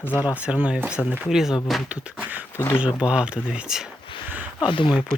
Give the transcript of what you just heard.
Зараз все одно я все не порізав, бо тут дуже багато, дивіться. А думаю, по